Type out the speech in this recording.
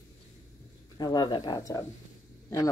I love that bathtub. And the